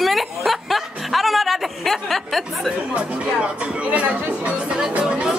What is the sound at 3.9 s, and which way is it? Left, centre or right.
Speech, right.